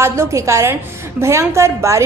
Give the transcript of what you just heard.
बादलों के कारण भयंकर बारिश।